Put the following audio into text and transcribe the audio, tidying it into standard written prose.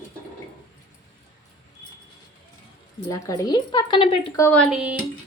ఇలా కడిగి పక్కన పెట్టుకోవాలి.